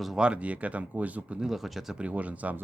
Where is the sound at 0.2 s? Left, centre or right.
Right.